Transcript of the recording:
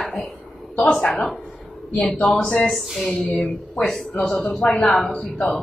Tosca, ¿no? Y entonces, pues nosotros bailamos y todo.